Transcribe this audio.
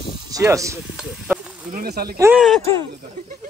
Cheers.